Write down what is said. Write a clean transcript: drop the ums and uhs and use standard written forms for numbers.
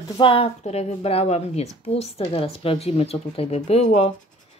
Dwa, które wybrałam, jest puste. Zaraz sprawdzimy, co tutaj by było.